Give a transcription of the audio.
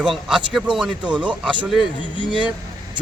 এবং আজকে প্রমাণিত হলো আসলে রিগিংয়ের।